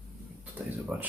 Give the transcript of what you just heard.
Tutaj zobaczcie.